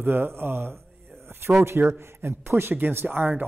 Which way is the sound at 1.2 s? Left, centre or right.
Right.